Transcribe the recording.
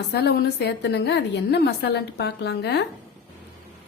மசாலா ஒன்று சேர்த்தனுங்க. அது என்ன மசாலான்ட்டு பார்க்கலாங்க.